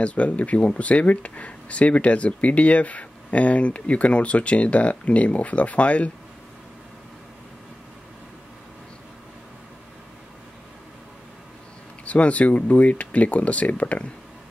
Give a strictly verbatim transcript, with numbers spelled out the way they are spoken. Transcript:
As well. If you want to save it, save it as a P D F, and you can also change the name of the file. So once you do it, click on the save button.